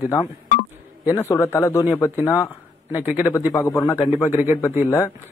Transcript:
தான். என்ன சொல்கிற தலை தோனியை பற்றினா என்ன, கிரிக்கெட்டை பற்றி பார்க்க போகிறோம்னா கண்டிப்பாக கிரிக்கெட் பற்றி இல்லை.